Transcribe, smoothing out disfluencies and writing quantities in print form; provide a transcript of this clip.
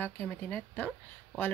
කැමති නැත්නම් ඔයාලා.